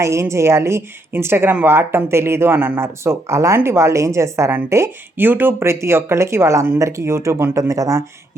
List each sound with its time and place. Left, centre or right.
0.0 s speech: right